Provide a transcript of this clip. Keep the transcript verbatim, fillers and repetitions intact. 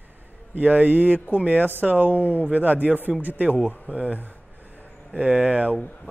E aí começa um verdadeiro filme de terror. É, é,